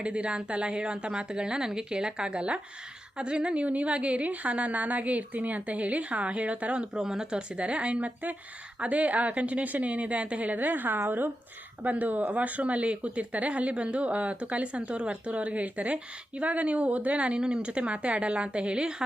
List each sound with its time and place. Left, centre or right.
0.0 s speech: right
6.9 s speech: centre